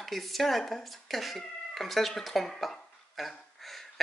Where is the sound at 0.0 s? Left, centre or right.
Centre.